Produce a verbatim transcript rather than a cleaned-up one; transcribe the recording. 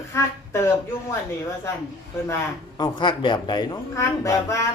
คักเติบอยู่งวดนี้ว่าซั่นเพิ่นว่า เอ้าคักแบบใดเนาะ คักแบบว่า